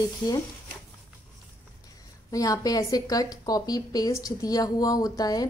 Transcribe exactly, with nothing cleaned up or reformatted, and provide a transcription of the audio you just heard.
देखिए यहाँ पे ऐसे cut copy paste दिया हुआ होता है।